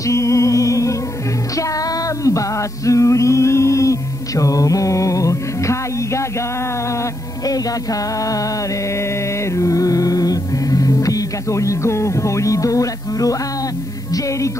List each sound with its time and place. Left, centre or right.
0.0 s music: left
2.2 s male singing: left
7.4 s music: left
9.6 s music: left